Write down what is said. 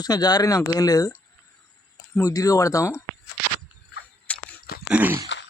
జారింది అనుకో, ఏం లేదు, ముద్దిగా పడతాము.